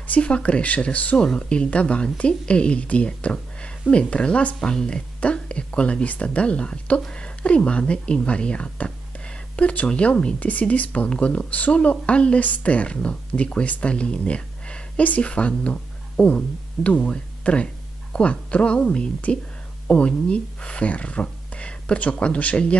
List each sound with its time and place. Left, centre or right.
0.0 s speech: left